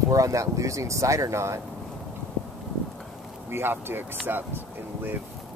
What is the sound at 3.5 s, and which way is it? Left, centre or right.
Speech, right.